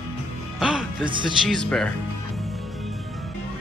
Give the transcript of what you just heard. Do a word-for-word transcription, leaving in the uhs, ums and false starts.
Oh, that's the cheese bear.